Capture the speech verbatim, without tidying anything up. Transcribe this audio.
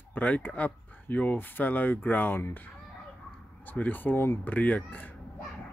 Break up your fallow ground. So met die grond breek.